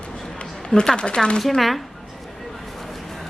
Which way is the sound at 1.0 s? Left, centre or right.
Left.